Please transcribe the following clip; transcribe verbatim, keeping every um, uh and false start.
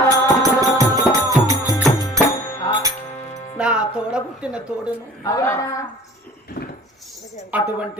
నా తోడ పుట్టిన తోడును అటువంటి.